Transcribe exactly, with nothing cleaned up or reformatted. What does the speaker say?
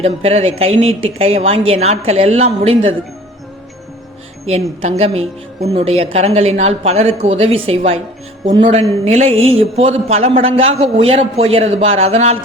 பிறரை கை நீட்டி கை வாங்கிய நாட்கள் எல்லாம் முடிந்தது. என் தங்கமே, உன்னுடைய கரங்களினால் பலருக்கு உதவி செய்வாய். உன்னுடன் நிலை இப்போது பல மடங்காக உயரப் போகிறது பார். அதனால்.